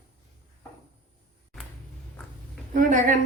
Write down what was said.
ഇവിടെ.